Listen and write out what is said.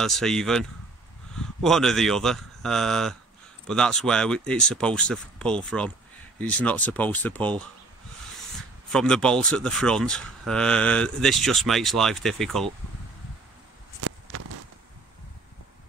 Even one or the other, but that's where it's supposed to pull from. It's not supposed to pull from the bolt at the front. This just makes life difficult.